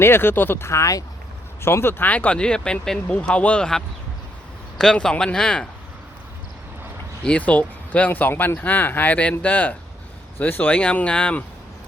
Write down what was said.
นี่ก็คือตัวสุดท้าย โฉมสุดท้ายก่อนที่จะเป็น Blue Power ครับ เครื่อง 2005 อีซูซุเครื่อง 2005 Highlander สวยๆ งามๆ